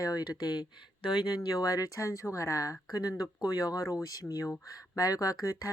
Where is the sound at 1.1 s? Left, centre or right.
Left.